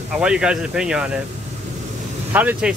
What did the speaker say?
I want you guys' opinion on it. How did it taste?